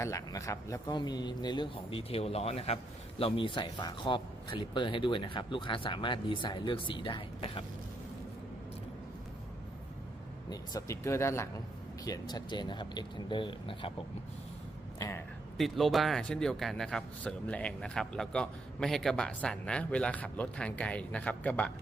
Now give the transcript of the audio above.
านหลังนะครับ แล้วก็มีในเรื่องของ detail ล้อนะครับ เรามีใส่ฝาครอบคาลิปเปอร์ให้ด้วยนะครับ ลูกค้าสามารถดีไซน์เลือกสีได้นะครับ นี่สติกเกอร์ด้านหลังเขียนชัดเจนนะครับ Extender นะครับผม ติด roll bar เช่นเดียวกันนะครับ เสริมแรงนะครับ แล้วก็ไม่ให้กระบะสั่นนะ เวลาขับรถทางไกลนะครับ กระบะ